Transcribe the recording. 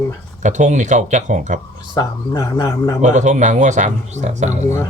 กระทงนี่เก้าจักห้องครับ สามหน้า โอ้กระทงนางงัวสาม หน้าหัว